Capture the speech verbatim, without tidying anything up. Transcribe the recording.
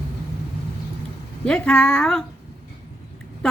ยายขาว